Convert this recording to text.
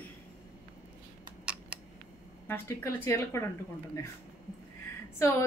నా స్టిక్కర్లు చీరలు కూడా అంటుకుంటున్నాయి. సో.